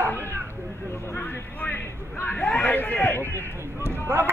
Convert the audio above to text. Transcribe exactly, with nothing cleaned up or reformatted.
Bravo!